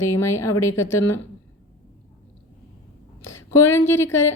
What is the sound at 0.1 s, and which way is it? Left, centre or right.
A woman's voice, centre.